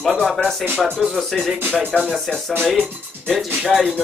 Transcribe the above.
Manda um abraço aí para todos vocês aí que vai estar me acessando aí. Desde já aí, meu.